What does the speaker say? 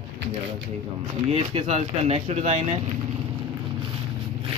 ज़्यादा सही काम। ये इसके साथ इसका नेक्स्ट डिज़ाइन है।